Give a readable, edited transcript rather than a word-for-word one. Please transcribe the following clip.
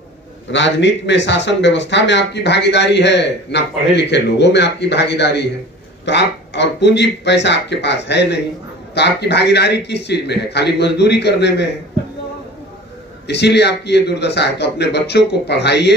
राजनीति में, शासन व्यवस्था में आपकी भागीदारी है, ना पढ़े लिखे लोगों में आपकी भागीदारी है। तो आप और पूंजी पैसा आपके पास है नहीं, तो आपकी भागीदारी किस चीज में है? खाली मजदूरी करने में है। इसीलिए आपकी ये दुर्दशा है। तो अपने बच्चों को पढ़ाइए।